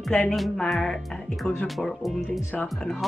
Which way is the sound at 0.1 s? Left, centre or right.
Left.